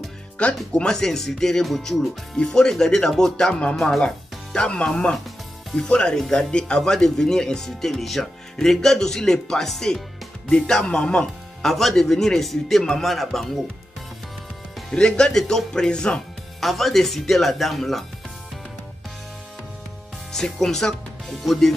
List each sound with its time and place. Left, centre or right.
0.4 s speech: left
0.7 s speech: centre
2.3 s speech: centre
11.6 s speech: centre
14.9 s speech: centre
16.5 s speech: centre
20.5 s speech: centre